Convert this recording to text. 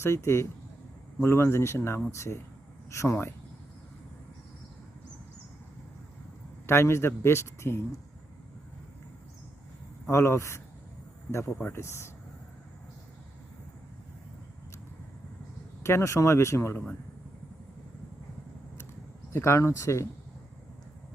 সবচাইতে মূল্যবান জিনিসের নাম হচ্ছে সময়। Time is the best thing all of the properties. কেন সময় বেশি মূল্যবান? এর কারণ হচ্ছে,